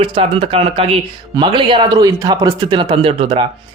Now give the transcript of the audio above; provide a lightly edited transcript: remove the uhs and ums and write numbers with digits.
ಆದಂಥ ಕಾರಣಕ್ಕಾಗಿ ಮಗಳಿಗೆ ಯಾರಾದರೂ ಇಂತಹ ಪರಿಸ್ಥಿತಿನ ತಂದಿಟ್ಟಿದ್ರ?